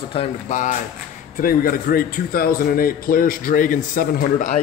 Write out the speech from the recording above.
The time to buy. Today we got a great 2008 Polaris Dragon 700